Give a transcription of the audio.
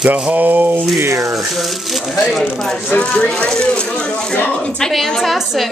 The whole year. Fantastic.